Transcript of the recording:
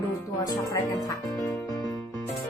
ดูตัวช็อกโกแลตกันค่ะ